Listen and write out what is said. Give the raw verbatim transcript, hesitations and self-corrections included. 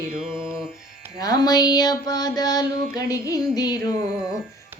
రామయ్య పాదాలు కడిగిందిరో.